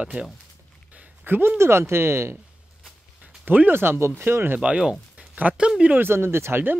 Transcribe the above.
같아요. 그분들한테 돌려서 한번 표현을 해봐요. 같은 비료를 썼는데 잘된